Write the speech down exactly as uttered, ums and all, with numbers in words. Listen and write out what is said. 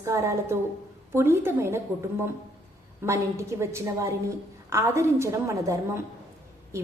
సంస్కారాలతో పునీతమైన కుటుంబం. మనింటికి వచ్చిన వారిని ఆదరించడం మన ధర్మం.